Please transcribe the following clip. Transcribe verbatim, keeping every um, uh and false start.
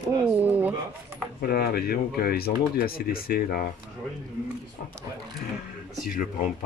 Ouh. Voilà, bah dis donc, euh, ils en ont du A C D C là. Si je le prends pas.